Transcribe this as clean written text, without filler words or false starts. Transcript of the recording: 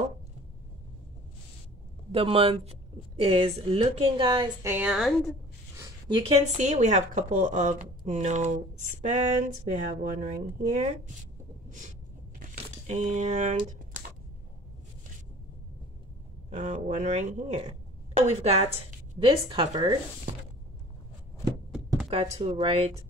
The month is looking, guys, and you can see we have a couple of no spends. We have one right here and one right here. We've got this covered. Got to write.